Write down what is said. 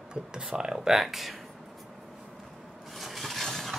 Put the file back.